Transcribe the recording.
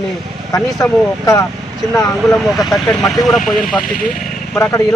కనీసము ఒక్క చిన్న అంగుళం, ఒక తట్టెడు మట్టి కూడా పోయని పరిస్థితి. మరి అక్కడ.